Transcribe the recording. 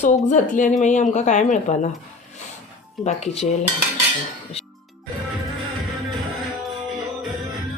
Soak जातली आनी मागीर आमकां कांय मेळपाना बाकीचे.